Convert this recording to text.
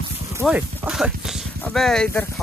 ओए, ओए, अबे इधर।